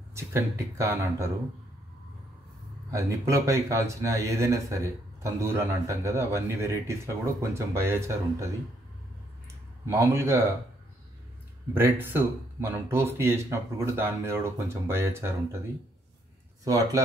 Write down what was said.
Chicken tikka అని అంటారు. అది నిప్పులపై కాల్చిన ఏదైనా సరే తందూర్ అని అంటాం కదా, అవన్నీ వెరైటీస్లో కూడా కొంచెం బయోచార్ ఉంటుంది. మామూలుగా బ్రెడ్స్ మనం టోస్ట్ చేసినప్పుడు కూడా దాని మీద కూడా కొంచెం బయోచార్ ఉంటుంది. సో అట్లా.